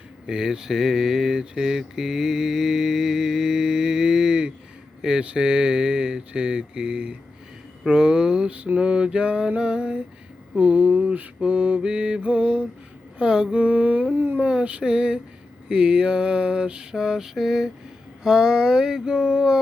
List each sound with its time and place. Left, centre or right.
0.3 s mantra: centre
16.9 s mantra: centre